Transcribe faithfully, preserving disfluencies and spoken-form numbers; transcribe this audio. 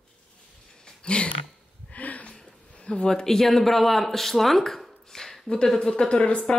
Вот, и я набрала шланг, вот этот вот, который распространяется.